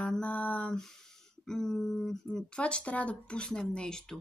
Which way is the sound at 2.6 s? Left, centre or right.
Centre.